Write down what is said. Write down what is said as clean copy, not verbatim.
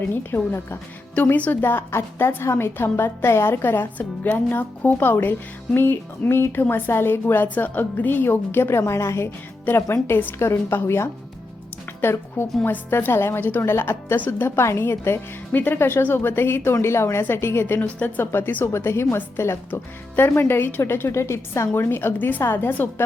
ठेवू नका. तुम्हीसुद्धा आत्ताच हा मेथांबा तयार करा, सगळ्यांना खूप आवडेल. मीठ, मसाले, गुळाचं अगदी योग्य प्रमाण आहे. तर आपण टेस्ट करून पाहूया. तर खूप मस्त झाला आहे. माझ्या तोंडाला आत्तासुद्धा पाणी येतं आहे. मी तर कशासोबतही तोंडी लावण्यासाठी घेते, नुसतं चपातीसोबतही मस्त लागतो. तर मंडळी, छोट्या छोट्या टिप्स सांगून मी अगदी साध्या सोप्या.